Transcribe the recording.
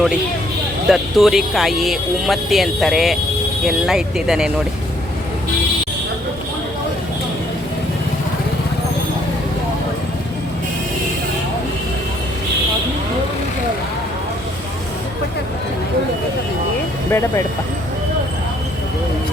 ನೋಡಿ, ದತ್ತೂರಿ ಕಾಯಿ, ಉಮ್ಮತ್ತಿ ಅಂತಾರೆ, ಎಲ್ಲ ಇಟ್ಟಿದ್ದಾನೆ ನೋಡಿ. ಬೇಡ ಬೇಡಪ್ಪ.